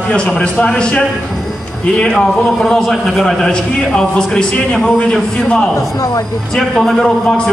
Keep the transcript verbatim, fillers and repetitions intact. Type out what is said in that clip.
Пешем ристалище. И а, будут продолжать набирать очки. А в воскресенье мы увидим финал. Те, кто наберут максимум.